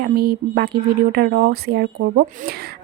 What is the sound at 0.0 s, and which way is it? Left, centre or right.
Speech, right.